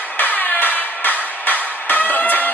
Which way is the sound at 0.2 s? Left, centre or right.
Left.